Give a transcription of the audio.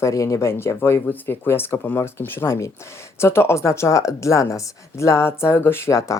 Ferie nie będzie, w województwie kujawsko-pomorskim przynajmniej. Co to oznacza dla nas, dla całego świata?